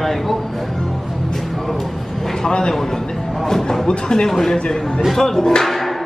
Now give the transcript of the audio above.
이거 잘하는 애 걸렸네? 못하는 애 걸려져 있는데. 못하는 누구?